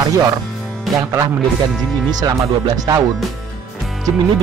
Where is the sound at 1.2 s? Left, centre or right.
Right.